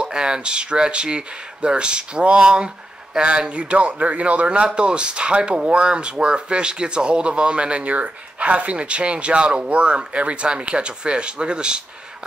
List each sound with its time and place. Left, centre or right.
0.0 s speech: centre